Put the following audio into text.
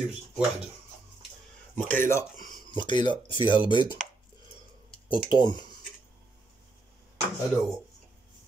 واحد مقيله فيها البيض والطون، هذا هو.